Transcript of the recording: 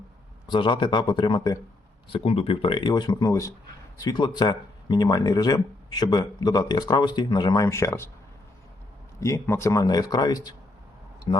Зажати та потримати секунду-півтори. І ось вмикнулось світло, це мінімальний режим. Щоб додати яскравості, нажимаємо ще раз. І максимальна яскравість.